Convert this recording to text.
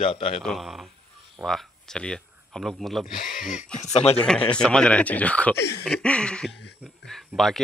जाता है तो। हाँ, वाह, चलिए हम लोग मतलब समझ रहे हैं। समझ रहे हैं चीज़ों को। बाकी।